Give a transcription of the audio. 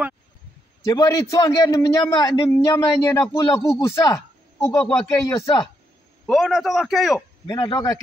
Cheborit Swange ni mnyama yenye nakula kuku saa. Uko kwa Keiyo saa. Wewe unatoka Keiyo? Mimi natoka.